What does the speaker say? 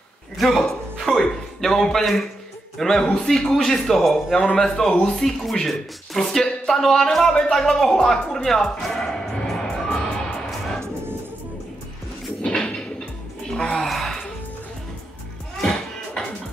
No, fuj, já mám úplně, já mám husí kůži z toho, já mám z toho husí kůži. Prostě ta noha nemá být takhle vohlá, kurňa.